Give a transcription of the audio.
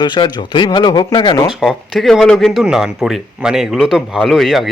ধোসা যতই ভালো হোক না কেন, সব থেকে ভালো কিন্তু নানপুরি। মানে এগুলো তো ভালোই আগে।